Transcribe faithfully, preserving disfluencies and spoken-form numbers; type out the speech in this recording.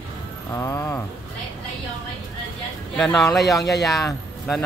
อ๋อ ระยอง ระนองระยองยะยาระน